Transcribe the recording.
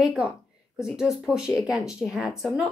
Wig on, because it does push it against your head. So I'm not